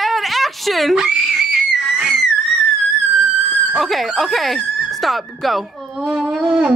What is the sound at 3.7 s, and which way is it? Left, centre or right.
Speech, centre.